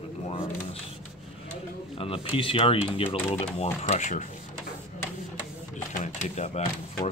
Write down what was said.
More on this. On the PCR, you can give it a little bit more pressure. Just kind of take that back and forth.